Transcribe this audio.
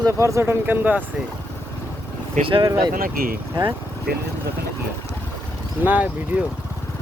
পর্যটন কেন্দ্র আছে হিসাবের বাইরে। নাকি? হ্যাঁ। নাকি? না, ভিডিও।